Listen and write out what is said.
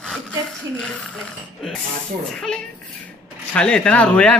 इतने अच्छी नहीं है। साले साले इतना रोया।